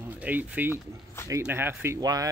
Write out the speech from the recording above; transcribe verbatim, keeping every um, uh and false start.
Eight feet, eight and a half feet wide.